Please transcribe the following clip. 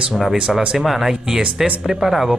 Una vez a la semana y estés preparado.